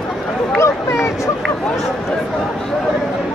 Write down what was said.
Yok be, çok da boş.